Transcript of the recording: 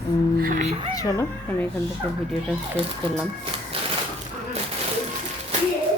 চলো আমি এখান থেকে ভিডিওটা শেষ করলাম।